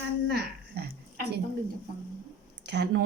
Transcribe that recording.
น่ะ อันนี้ต้องดึงจากฝั่งนี้ ค่ะหนู